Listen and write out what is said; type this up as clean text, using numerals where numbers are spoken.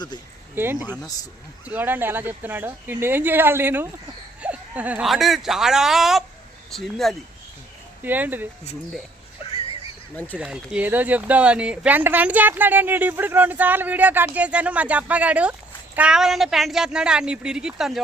ఏంటిది? మనస్సు. చూడండి ఎలా చెప్తున్నాడు. వీడిని ఏం చేయాలి నేను? అది చాలా చిన్నది. ఏంటిది? గుండె. మంచిది ఆంటీ. ఏదో చెప్దామని పెంట పెంట చేస్తున్నాడు అండి. ఇప్పుడు 2 సార్లు వీడియో కట్ చేశాను. మా జప్పగాడు కావాలని పెంట చేస్తున్నాడు. ఆడిని ఇప్పుడు ఇరికిస్తాను.